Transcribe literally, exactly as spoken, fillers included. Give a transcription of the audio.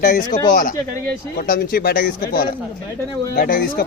బయటకు తీసుకోపోవాలా? మంచిగా కడిగేసి కొట్ట నుంచి బయటకు తీసుకుపోవాలా? బయటనే. బయటకు తీసుకో.